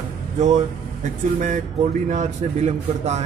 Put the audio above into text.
जो एक्चुअल में कोडीनार से बिलोंग करता है।